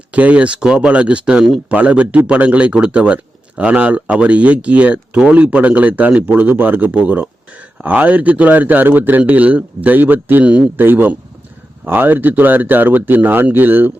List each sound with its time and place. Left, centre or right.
0.1 s speech: centre
1.7 s a man's voice: centre